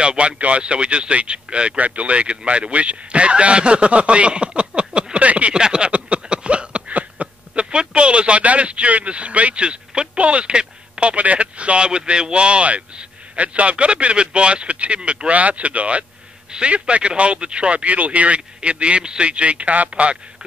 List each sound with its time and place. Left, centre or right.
0.0 s speech: right
0.4 s speech: right
1.8 s speech: right
5.1 s a sound: right
5.5 s speech: right
5.9 s a sound: right
6.9 s a sound: right
7.9 s speech: right
9.6 s speech: right
15.0 s speech: right
15.2 s speech: right
19.9 s speech: right